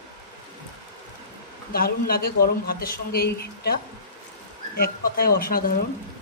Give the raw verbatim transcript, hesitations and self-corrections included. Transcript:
দারুণ লাগে গরম ভাতের সঙ্গে এইটা, এক কথায় অসাধারণ।